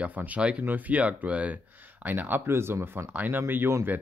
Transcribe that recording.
Von Schalke 04 aktuell. Eine Ablösesumme von 1 Million wäre.